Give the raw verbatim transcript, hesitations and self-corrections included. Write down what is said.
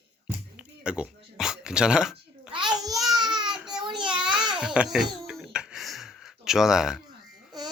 아이고, 괜찮아? 아야, 때문이야. 주원아.